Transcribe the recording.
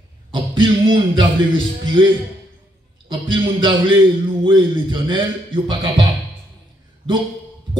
Anpil moun ta vle respire, anpil moun ta vle louwe Letènèl, yo pa kapab. Donk.